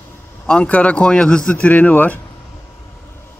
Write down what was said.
Ankara-Konya hızlı treni var.